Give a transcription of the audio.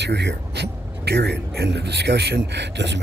Through here. Period. End of discussion. Doesn't